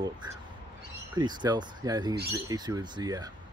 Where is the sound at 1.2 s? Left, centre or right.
Centre.